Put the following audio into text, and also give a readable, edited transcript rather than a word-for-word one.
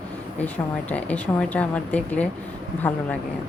এই সময়টা আমার দেখলে ভালো লাগে।